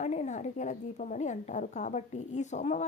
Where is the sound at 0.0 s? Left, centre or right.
Left.